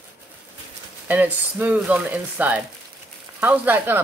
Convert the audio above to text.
And it's smooth on the inside. How's that gonna